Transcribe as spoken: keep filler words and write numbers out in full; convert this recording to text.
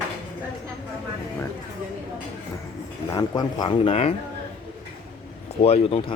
มา ร้านกว้างขวางอยู่นะ ครัวอยู่ตรงทาง